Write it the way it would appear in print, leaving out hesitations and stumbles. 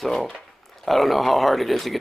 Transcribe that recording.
So I don't know how hard it is to get.